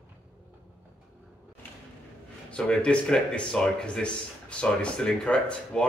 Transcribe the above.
So I'm going to disconnect this side because this side is still incorrect. Why?